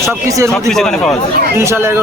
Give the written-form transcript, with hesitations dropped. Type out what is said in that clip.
সব কিছু এর মধ্যে এখানে পাওয়া যায়। ইনশাল্লাহ।